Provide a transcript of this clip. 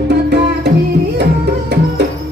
Mata biru.